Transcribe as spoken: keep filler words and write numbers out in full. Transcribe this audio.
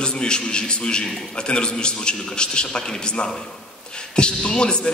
Розумієш свою жінку, а ти не розумієш свого чоловіка, що ти ще так і не пізнала його. Ти ще тому не смиряєшся.